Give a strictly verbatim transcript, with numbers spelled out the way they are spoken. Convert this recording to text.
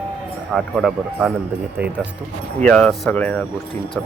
आठवडाभर आनंद घेता येत असतो. या सगळ्या गोष्टींचा.